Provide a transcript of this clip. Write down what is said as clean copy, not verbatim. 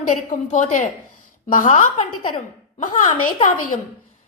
கொண்டிருக்கும் போது மகா பண்டிதரும் மகா மேதாவியும்.